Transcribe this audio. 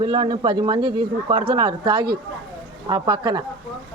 పిల్లోడిని 10 మంది తీసుకుని కొడుతున్నారు తాగి ఆ పక్కన.